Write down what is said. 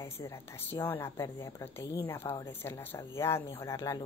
Deshidratación, la pérdida de proteína, favorecer la suavidad, mejorar la